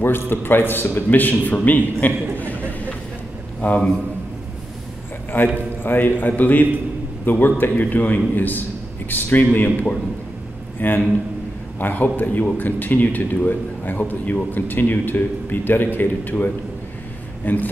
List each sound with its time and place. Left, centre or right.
0.0 s a man's voice: left
2.3 s a sound: left
3.6 s a man's voice: left
5.3 s a man's voice: left
17.5 s a man's voice: left